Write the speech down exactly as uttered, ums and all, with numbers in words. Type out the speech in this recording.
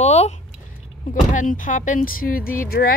We'll go ahead and pop into the drive.